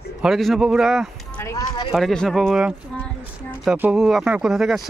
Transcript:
হরে কৃষ্ণ প্রভুরা, হরে কৃষ্ণ প্রভুরা। তা প্রভু আপনার কোথা থেকে আসছেন?